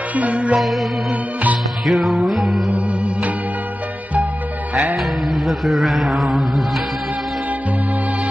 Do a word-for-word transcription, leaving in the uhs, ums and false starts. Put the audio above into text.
To rest your wings and look around.